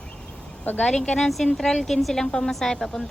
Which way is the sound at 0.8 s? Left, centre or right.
Left.